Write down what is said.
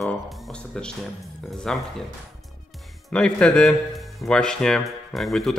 Ostatecznie zamknięte. No i wtedy właśnie jakby tutaj.